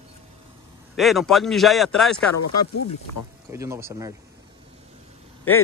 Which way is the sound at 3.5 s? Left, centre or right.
Centre.